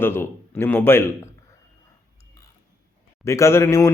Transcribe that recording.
ಅದು ನಿಮ್ಮ ಮೊಬೈಲ್. ಬೇಕಾದರೆ ನೀವು.